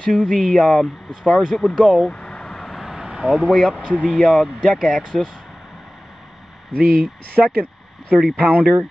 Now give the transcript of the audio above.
To the, as far as it would go, all the way up to the deck axis. The second 30 pounder.